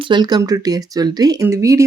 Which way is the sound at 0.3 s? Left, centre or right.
Right.